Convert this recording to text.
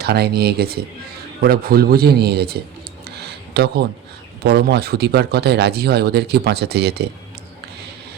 থানায় নিয়ে গেছে, ওরা ভুল বুঝে নিয়ে গেছে। তখন পরমা সুদীপার কথায় রাজি হয় ওদেরকে বাঁচাতে যেতে।